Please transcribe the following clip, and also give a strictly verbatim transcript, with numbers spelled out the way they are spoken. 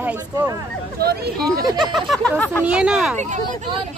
है इसको। तो सुनिए ना।